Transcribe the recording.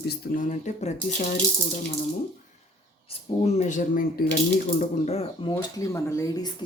చూపిస్తున్నానంటే ప్రతిసారి కూడా మనము స్పూన్ మెజర్మెంట్ ఇవన్నీ ఉండకుండా మోస్ట్లీ మన లేడీస్కి.